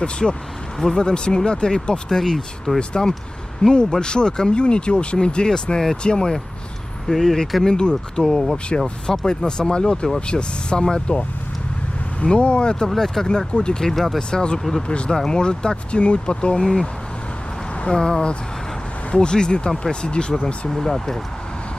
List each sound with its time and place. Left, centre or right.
0.0 s speech: left
7.1 s speech: centre
7.6 s speech: left
8.6 s speech: left
12.9 s speech: centre
13.5 s speech: left
13.9 s speech: centre
14.3 s speech: left
17.8 s speech: centre